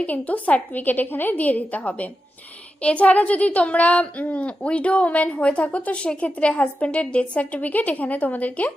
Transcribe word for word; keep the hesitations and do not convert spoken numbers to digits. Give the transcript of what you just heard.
কিন্তু সার্টিফিকেট এখানে দিয়ে দিতে হবে। এছাড়া যদি তোমরা উইডো ওম্যান হয়ে থাকো, তো সেক্ষেত্রে হাজব্যান্ডের ডেথ সার্টিফিকেট এখানে তোমাদেরকে।